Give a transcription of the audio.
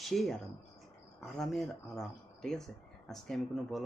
সেই আরাম, আরামের আরাম, ঠিক আছে। আজকে আমি কোনো।